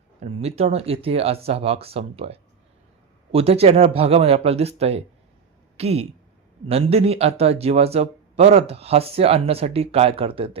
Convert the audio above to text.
आणि मित्रांनो, इथे आजचा भाग संपतोय. उद्याच्या येणाऱ्या भागामध्ये आपल्याला दिसतंय की नंदिनी आता जीवाचं परत हास्य आणण्यासाठी काय करते ते.